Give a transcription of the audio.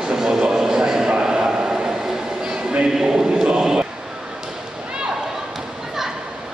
สโมสรชัยปราครับ ในคู่ที่สอง